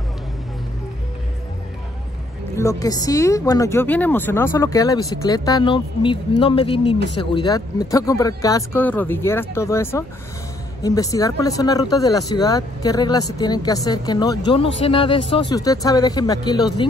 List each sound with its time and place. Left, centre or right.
2.5 s speech: centre